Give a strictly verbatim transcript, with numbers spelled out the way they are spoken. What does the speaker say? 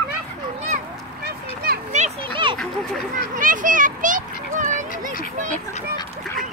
Messi, look. Messi, look. Messi, look. Messi, a big one.